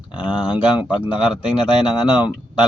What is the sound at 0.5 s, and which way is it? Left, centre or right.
Speech, centre.